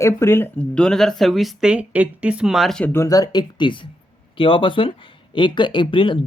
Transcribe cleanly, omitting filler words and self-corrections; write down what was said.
April 2026 ते 31 मार्च 2031. केव्हापासून? 1 April.